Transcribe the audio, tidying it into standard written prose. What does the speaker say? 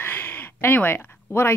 Anyway, what I